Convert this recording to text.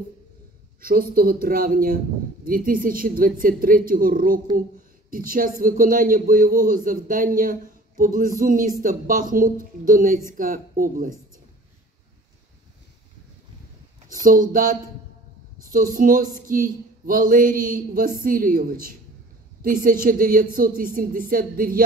6 травня 2023 року під час виконання бойового завдання поблизу міста Бахмут, Донецька область. Солдат Сосновський Валерій Васильович, 1989.